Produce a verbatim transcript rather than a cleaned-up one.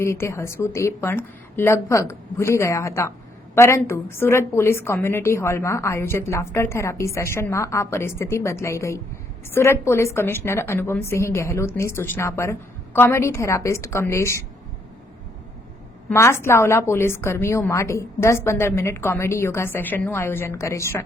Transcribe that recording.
રીતે હસવું તે પણ લગભગ ભૂલી ગયા હતા. પરંતુ સુરત પોલીસ કોમ્યુનિટી હોલમાં આયોજિત લાફ્ટર થેરાપી સેશનમાં આ પરિસ્થિતિ બદલાઈ ગઈ. સુરત પોલીસ કમિશનર અનુપમસિંહ ગેહલોતની સૂચના પર કોમેડી થેરાપિસ્ટ કમલેશ માસલાવલા પોલીસ કર્મીઓ માટે દસ પંદર મિનિટ કોમેડી યોગા સેશનનું આયોજન કરે છે.